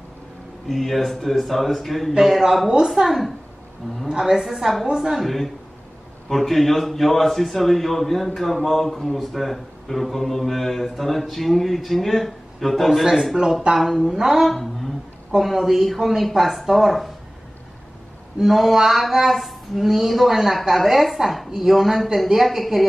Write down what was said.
Y ¿sabes qué? Pero abusan. Ujú. A veces abusan. Sí. Porque yo así salí yo bien calmado como usted. Pero cuando me están a chingue y chingue, yo Pues también. Explota uno. Ujú. Como dijo mi pastor, no hagas nido en la cabeza. Y yo no entendía qué quería.